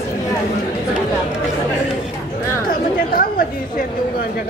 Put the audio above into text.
Tak macam tahu aja saya orang cakap.